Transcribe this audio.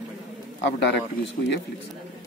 आप डायरेक्ट भी इसको ये लिख सकते हैं।